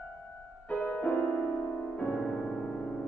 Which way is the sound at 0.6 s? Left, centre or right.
Left.